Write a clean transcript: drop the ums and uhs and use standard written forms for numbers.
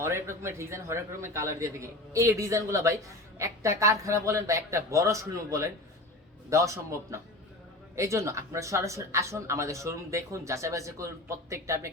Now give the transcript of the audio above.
হরেক রকমের ডিজাইন, হরেক রকমের কালার দিয়ে থাকি। এই ডিজাইনগুলো ভাই একটা কারখানা বলেন বা একটা বড় শোরুম বলেন, দেওয়া সম্ভব না। এই জন্য আপনারা সরাসরি আসুন, আমাদের শোরুম দেখুন, যাচাই বাছাই করুন। প্রত্যেকটা আপনি।